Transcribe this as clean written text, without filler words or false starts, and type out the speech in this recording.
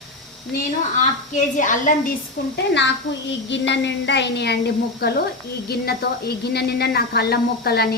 నేను half KG అల్లం తీసుకుంటే నాకు ఈ గిన్నె నిండా అయినాయండి ముక్కలు. ఈ గిన్నె నిండా నాకు అల్లం ముక్కలు.